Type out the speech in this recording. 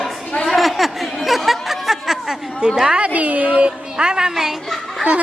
Si Daddy. Hi, Mami.